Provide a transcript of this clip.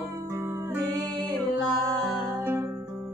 Lila.